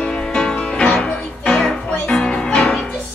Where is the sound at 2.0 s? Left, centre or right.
Centre.